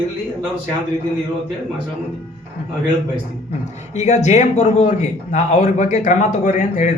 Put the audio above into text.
ಇರಲಿ, ಎಲ್ಲರೂ ಶಾಂತ ರೀತಿಯಿಂದ ಇರೋ ಅಂತೇಳಿ ಮಾಷಾಳ ಮಂದಿ ನಾವು ಹೇಳಕ್ ಬಯಸ್ತೀವಿ. ಈಗ JM ಕೊರಬು ಅವ್ರಿಗೆ ಅವ್ರ ಬಗ್ಗೆ ಕ್ರಮ ತಗೋರಿ ಅಂತ ಹೇಳಿದ್ರು.